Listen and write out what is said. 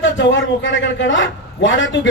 जवार मोकाडा कडा वाडा तू.